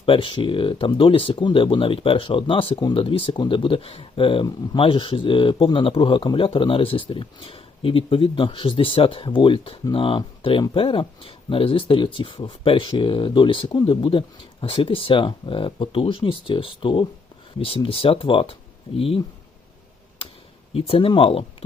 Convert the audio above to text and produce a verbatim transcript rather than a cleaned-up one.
Перші там долі секунди, або навіть перша одна секунда, дві секунди буде е, майже повна напруга акумулятора на резисторі. І відповідно шістдесят вольт на три ампера на резисторі ці в перші долі секунди буде гаситися потужність сто вісімдесят ват. І, і це немало.